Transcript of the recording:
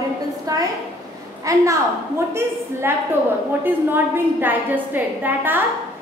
Intestine. And now what is left over, what is not being digested, that are